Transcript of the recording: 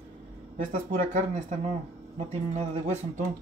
Esta es pura carne, esta no tiene nada de hueso, entonces.